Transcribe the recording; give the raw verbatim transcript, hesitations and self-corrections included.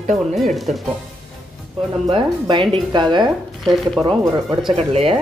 முட்டை ஒன்று எடுத்திருக்கோம். இப்போ நம்ம பைண்டிங்க்காக சேர்க்க போகிறோம் ஒரு உடச்ச கடலையை.